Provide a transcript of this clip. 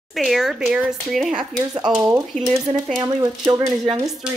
Bear. Bear is 3.5 years old. He lives in a family with children as young as 3.